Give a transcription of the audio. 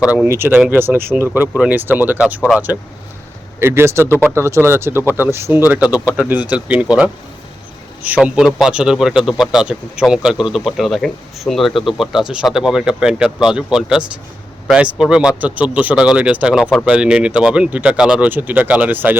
করা এবং নিচে দেখেন ভিউয়ার্স, অনেক সুন্দর করে পুরো নিচটার মধ্যে কাজ করা আছে। এই ড্রেসটার দোপাট্টাটা চলে যাচ্ছে। দোপাট্টা অনেক সুন্দর একটা দোপাট্টা, ডিজিটাল প্রিন্ট করা, সম্পূর্ণ 5 হাতের উপর একটা দোপাট্টা আছে। খুব চমৎকার করে দোপাট্টাটা দেখেন, সুন্দর একটা দোপাট্টা আছে। সাথে পাবেন একটা প্যান্ট আর palazzo contrast. Price পড়বে মাত্র 1400 টাকা হলে এই ড্রেসটা এখন অফার প্রাইসে নিয়ে নিতে পারবেন। দুইটা কালার রয়েছে, দুইটা কালারের সাইজ।